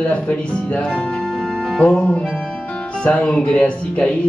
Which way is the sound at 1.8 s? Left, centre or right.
Centre.